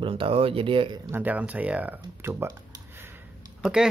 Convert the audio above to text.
Belum tahu, jadi nanti akan saya coba. Oke.